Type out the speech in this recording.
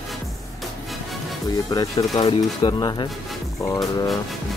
तो ये pressure card use करना है और।